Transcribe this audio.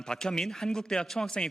박현민 한국대학 총학생회.